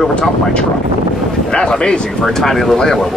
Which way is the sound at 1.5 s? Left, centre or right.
Centre.